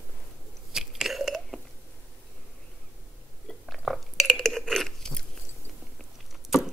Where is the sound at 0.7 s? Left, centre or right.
Centre.